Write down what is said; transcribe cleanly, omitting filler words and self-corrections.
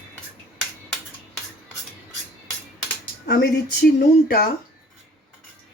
আমি দিচ্ছি নুনটা।